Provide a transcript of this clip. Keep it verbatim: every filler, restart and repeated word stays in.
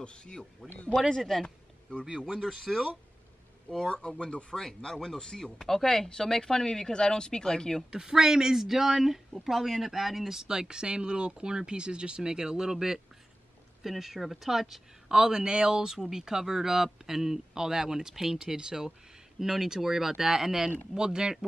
Seal. What do you? What is it then? It would be a window sill or a window frame, not a window seal. Okay, so make fun of me because I don't speak like I'm... you. The frame is done. We'll probably end up adding this like same little corner pieces just to make it a little bit finisher of a touch. All the nails will be covered up and all that when it's painted, so no need to worry about that. And then we'll